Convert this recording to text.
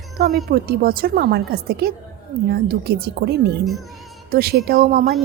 তো আমি প্রতি বছর মামার কাছ থেকে 2 কেজি করে নিয়ে নিই। তো সেটাও মামা।